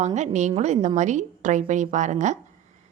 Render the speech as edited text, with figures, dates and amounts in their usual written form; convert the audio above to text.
வாங்க, நீங்களும் இந்த மாதிரி ட்ரை பண்ணி பாருங்கள்.